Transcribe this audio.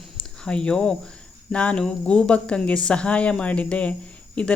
ಅಯ್ಯೋ, ನಾನು ಗೂಬಕ್ಕಂಗೆ ಸಹಾಯ ಮಾಡಿದೆ. ಇದರ.